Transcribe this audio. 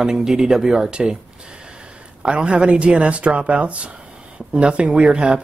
Running DDWRT. I don't have any DNS dropouts. Nothing weird happened.